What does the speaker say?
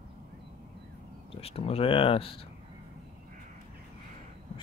Coś tu może jest.